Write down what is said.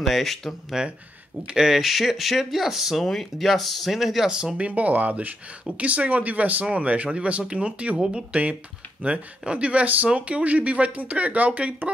Honesta, né? Cheia de ação, de cenas de ação bem boladas. O que seria uma diversão honesta? Uma diversão que não te rouba o tempo, né? É uma diversão que o gibi vai te entregar o que ele